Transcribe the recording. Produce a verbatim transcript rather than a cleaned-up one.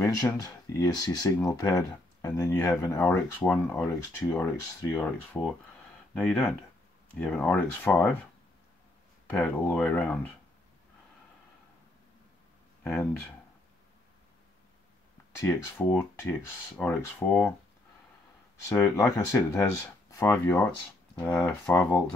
Mentioned, the E S C signal pad, and then you have an R X one, R X two, R X three, R X four. No, you don't. You have an R X five pad all the way around, and T X four, T X, R X four. So like I said, it has five U A R Ts, uh, five volt.